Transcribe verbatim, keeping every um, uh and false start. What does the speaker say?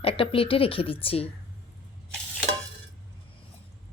একটা প্লেটে রেখে দিচ্ছি।